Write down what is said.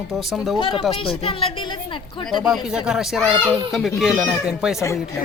तो समजा ओळखत असतोय ते. त्यांना दिलंच नाही, खोटं. बाकीच्या घरात शिरायला पण कमी केलं नाही त्यांनी पैसा बघितला.